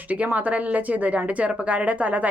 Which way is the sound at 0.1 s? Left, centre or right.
Right.